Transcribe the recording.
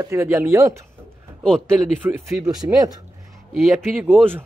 Telha de amianto ou telha de fibrocimento, e é perigoso.